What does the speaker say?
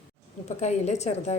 ഇപ്പോൾ കയ്യിൽ ചെറുതായിട്ട്.